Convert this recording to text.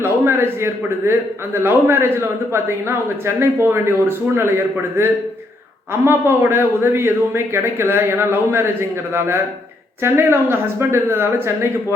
Love marriage ஏற்படுது. அந்த love மேரேஜில் வந்து பார்த்தீங்கன்னா அவங்க சென்னை போக வேண்டிய ஒரு சூழ்நிலை ஏற்படுது. அம்மா அப்பாவோட உதவி எதுவுமே கிடைக்கல. ஏன்னா லவ் மேரேஜுங்கிறதால. சென்னையில் அவங்க ஹஸ்பண்ட் இருந்ததால சென்னைக்கு.